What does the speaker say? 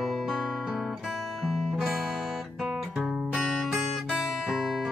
(no speech)